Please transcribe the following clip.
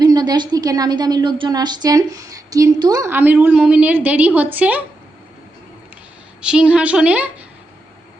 বিভিন্ন দেশ থেকে নামি দামি লোকজন আসছেন, কিন্তু আমিরুল মোমিনের দেরি হচ্ছে সিংহাসনে।